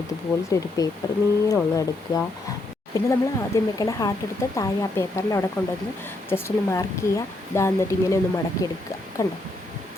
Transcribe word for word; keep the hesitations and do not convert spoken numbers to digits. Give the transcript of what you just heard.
ഇതുപോലത്തെ ഒരു പേപ്പർ നീളമുള്ളത് എടുക്കുക. പിന്നെ നമ്മൾ ആദ്യം വെക്കേണ്ട ഹാർട്ട് എടുത്ത് താഴെ ആ പേപ്പറിന്റെ അവിടെ കൊണ്ടുവന്ന് ജസ്റ്റ് ഒന്ന് മാർക്ക് ചെയ്യുക. ഇതാ എന്നിട്ട് ഇങ്ങനെ ഒന്ന് മടക്കിയെടുക്കുക, കണ്ടോ?